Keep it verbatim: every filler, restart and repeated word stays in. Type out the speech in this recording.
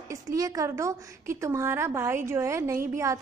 इसलिए कर दो कि तुम्हारा भाई जो है नहीं भी आता।